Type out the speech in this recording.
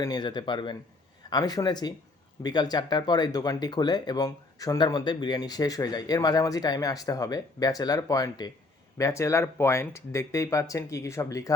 নিয়ে যেতে পারবেন। আমি শুনেছি বিকাল 4টার পর এই দোকানটি খুলে এবং সন্ধ্যার মধ্যে বিরিয়ানি শেষ হয়ে যায়। এর মাঝামাঝি টাইমে আসতে হবে ব্যাচেলার পয়েন্টে। ব্যাচেলার পয়েন্ট দেখতেই পাচ্ছেন কি কি সব লেখা।